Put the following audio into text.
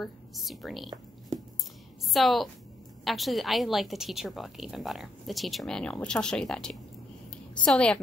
Super neat. So actually, I like the teacher book even better, the teacher manual, which I'll show you that too. So they have